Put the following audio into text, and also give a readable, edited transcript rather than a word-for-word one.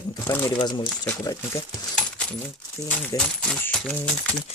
По мере возможности аккуратненько. Еще.